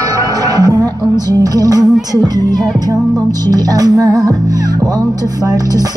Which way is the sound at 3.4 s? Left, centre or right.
Right.